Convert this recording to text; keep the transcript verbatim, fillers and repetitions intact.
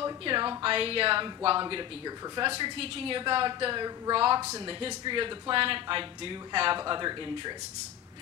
You know, I, um, while I'm gonna be your professor teaching you about uh, rocks and the history of the planet, I do have other interests.